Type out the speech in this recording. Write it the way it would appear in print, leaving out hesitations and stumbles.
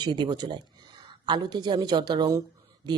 দিব চুলায়। আলুতে যে আমি জর্দা রং দিয়ে।